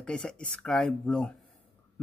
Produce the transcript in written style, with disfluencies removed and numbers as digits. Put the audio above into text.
Kaisa sky blue.